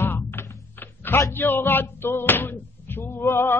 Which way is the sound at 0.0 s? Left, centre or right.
Left.